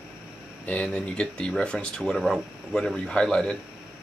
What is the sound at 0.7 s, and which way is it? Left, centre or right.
Speech, centre.